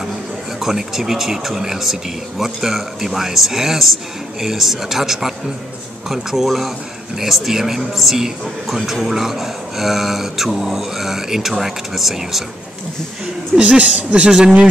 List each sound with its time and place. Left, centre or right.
0.6 s a man's voice: centre
13.6 s a woman's voice: right